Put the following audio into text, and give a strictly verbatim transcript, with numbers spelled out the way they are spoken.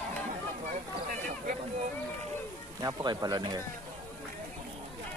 Ini apa kayak balon ini?